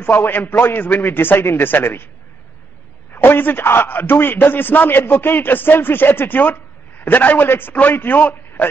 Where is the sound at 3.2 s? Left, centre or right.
Left.